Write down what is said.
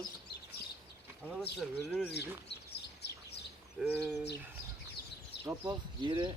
Arkadaşlar gördüğünüz gibi kapak yere.